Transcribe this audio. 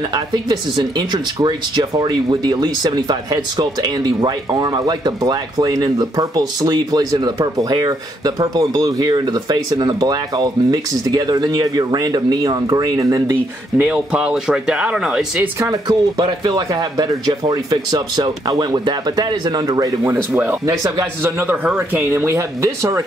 I think this is an Entrance Greats Jeff Hardy with the Elite 75 head sculpt and the right arm. I like the black playing into the purple sleeve, plays into the purple hair, the purple and blue here into the face, and then the black all mixes together. And then you have your random neon green and then the nail polish right there. I don't know. It's kind of cool, but I feel like I have better Jeff Hardy fix-up, so I went with that. But that is an underrated one as well. Next up, guys, is another Hurricane, and we have this Hurricane.